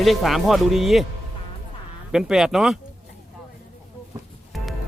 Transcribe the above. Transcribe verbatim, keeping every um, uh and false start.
เลขสามพ่อดูดีๆ เป็นแปดเนาะ